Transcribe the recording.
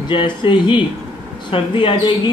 जैसे ही सर्दी आ जाएगी।